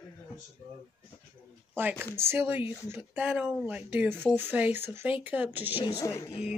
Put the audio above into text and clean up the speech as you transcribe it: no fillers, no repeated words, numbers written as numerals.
Like concealer, you can put that on, like do a full face of makeup, just use what you